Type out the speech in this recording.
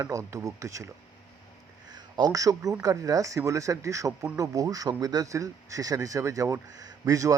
অন্তর্ভুক্ত ছিল। অংশগ্রহণকারীরা সিমুলেশনটি সম্পূর্ণ বহু সংবেদনশীল সেশন হিসাবে, যেমন ভিজুয়াল।